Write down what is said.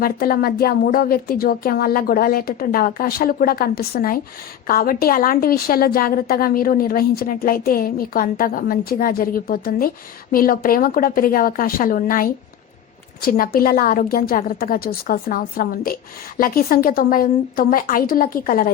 భర్తల మధ్య మూడో వ్యక్తి జోక్యం వల్ల గొడవలేటటువంటి అవకాశాలు కూడా కనిపిస్తున్నాయి. కాబట్టి అలాంటి విషయాల్లో జాగ్రత్తగా మీరు నిర్వహించినట్లయితే మీకు అంతగా మంచిగా జరిగిపోతుంది. మీలో ప్రేమ కూడా పెరిగే అవకాశాలు ఉన్నాయి. చిన్నపిల్లల ఆరోగ్యం జాగ్రత్తగా చూసుకోవాల్సిన అవసరం ఉంది. లక్కీ సంఖ్య 95, లక్కీ కలర్.